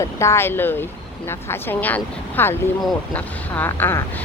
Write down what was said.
ดได้เลยนะคะ ใช้งานผ่านรีโมทนะคะ